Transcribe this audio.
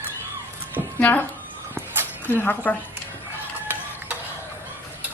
นะ กินผักเข้าไป